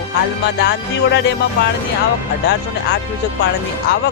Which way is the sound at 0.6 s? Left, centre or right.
Left.